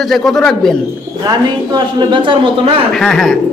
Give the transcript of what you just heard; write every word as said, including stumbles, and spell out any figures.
কত রাখবেন? রানিং তো আসলে বেচার মতো না। হ্যাঁ হ্যাঁ।